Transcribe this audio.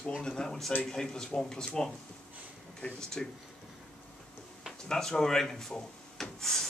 1, and that would say k plus 1 plus 1, or k plus 2. So that's where we're aiming for.